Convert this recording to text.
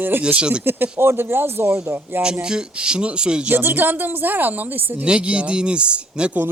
Yaşadık. Orada biraz zordu. Yani Çünkü şunu söyleyeceğim. Yadırgandığımızı her anlamda hissediyorduk Ne ya. giydiğiniz, ne